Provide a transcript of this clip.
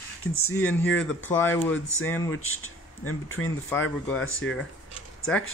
You can see in here the plywood sandwiched in between the fiberglass here. It's actually